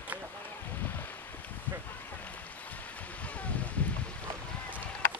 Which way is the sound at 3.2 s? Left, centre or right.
Centre.